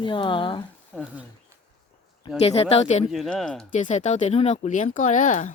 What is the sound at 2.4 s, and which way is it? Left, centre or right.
Speech, left.